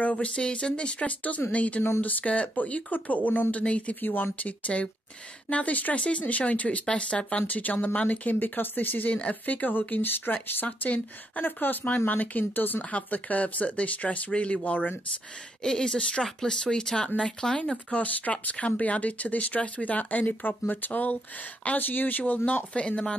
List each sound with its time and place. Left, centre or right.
0.0 s speech: left
3.6 s speech: left
3.9 s speech: left
6.9 s speech: left
7.5 s speech: left
9.1 s speech: left
15.6 s speech: centre
17.9 s speech: left
22.8 s speech: left